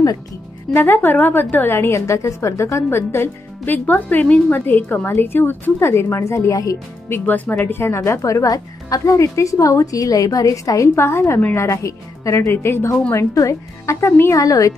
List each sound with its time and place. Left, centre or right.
0.7 s a woman's voice: left
6.3 s speech: left
7.1 s a woman's voice: left
8.2 s speech: left